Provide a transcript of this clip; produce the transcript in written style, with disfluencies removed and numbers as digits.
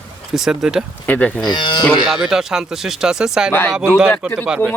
পিসের দুইটা। এই দেখেন, এই। এবং গাভীটাও শান্তশিষ্ট আছে, চাইলে মা বোন দহন করতে পারবে।